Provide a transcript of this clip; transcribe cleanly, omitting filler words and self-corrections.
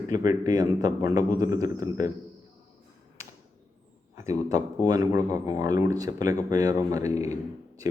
పెట్టి అంత బండబూతులు తిడుతుంటే అది తప్పు అని కూడా పాపం వాళ్ళు కూడా చెప్పలేకపోయారో మరి.